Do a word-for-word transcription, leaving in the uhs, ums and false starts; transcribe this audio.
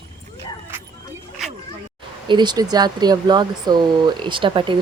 ಇದಿಷ್ಟು ಜಾತ್ರೆಯ vlog. So ಇಷ್ಟಪಟ್ಟಿದ್ರೆ.